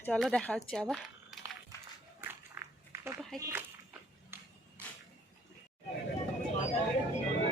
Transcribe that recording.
চলো দেখা হচ্ছে আবার। বাবা, হাই।